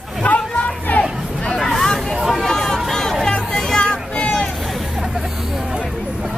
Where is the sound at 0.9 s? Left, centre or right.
Left.